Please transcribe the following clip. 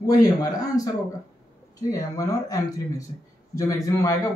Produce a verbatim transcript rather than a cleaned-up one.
वही हमारा आंसर होगा, ठीक है। एम वन और एम थ्री में से जो मैक्सिमम आएगा।